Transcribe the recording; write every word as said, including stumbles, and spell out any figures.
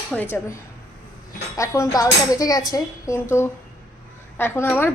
হয়ে যাবে। এখন বারোটা বেজে গেছে, কিন্তু এখনও আমার।